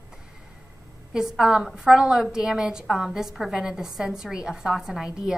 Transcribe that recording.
His frontal lobe damage, this prevented the sensory of thoughts and ideas.